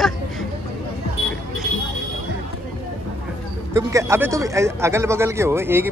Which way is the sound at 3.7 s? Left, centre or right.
Centre.